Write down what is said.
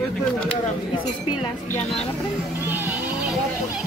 Y sus pilas ya no la prende.